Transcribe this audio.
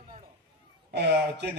Chini.